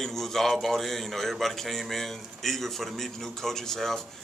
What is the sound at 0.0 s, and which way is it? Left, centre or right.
A man's voice, centre.